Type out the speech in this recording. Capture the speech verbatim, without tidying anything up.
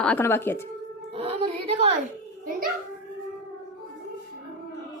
এখনো বাকি আছে। আমার এটা কয় এটা।